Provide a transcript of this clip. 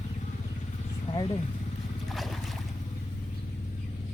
সাইডে।